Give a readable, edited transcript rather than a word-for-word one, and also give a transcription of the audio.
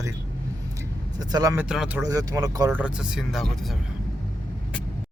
तर चला मित्रांनो, थोडंसं तुम्हाला कॉरिडॉरचं सीन दाखवतो सगळं.